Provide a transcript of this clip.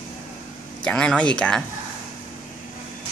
Chẳng ai nói gì cả.